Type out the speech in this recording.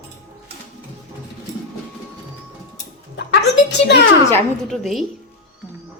আমি দিচ্ছি না। দিচ্ছি, দিচ্ছি, আমি দুটো দেই।